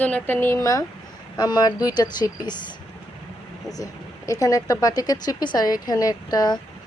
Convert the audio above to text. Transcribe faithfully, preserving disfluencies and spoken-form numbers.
জন্য একটা নিমা, আমার দুইটা থ্রি পিস। এই যে এখানে একটা বাটিকের থ্রি পিস আর এখানে একটা।